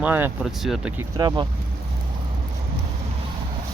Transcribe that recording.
Має, працює так, як треба.